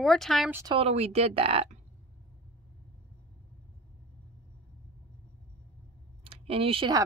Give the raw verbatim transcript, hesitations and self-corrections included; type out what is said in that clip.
Four times total we did that. And you should have